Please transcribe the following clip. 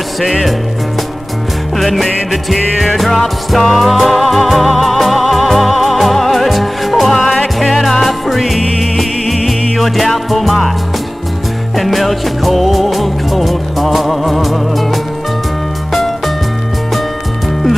Said that made the teardrops start? Why can't I free your doubtful mind and melt your cold, cold heart?